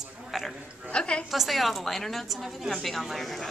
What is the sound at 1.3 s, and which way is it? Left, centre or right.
A woman's voice, centre.